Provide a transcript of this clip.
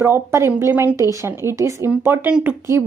Proper implementation. It is important to keep